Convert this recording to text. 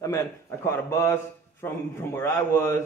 I mean, I caught a bus from where I was.